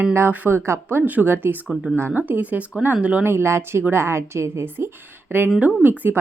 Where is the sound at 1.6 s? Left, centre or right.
Centre.